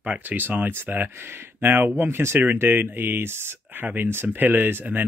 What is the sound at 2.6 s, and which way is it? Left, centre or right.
Speech, right.